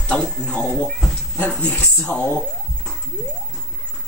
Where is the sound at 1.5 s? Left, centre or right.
Left.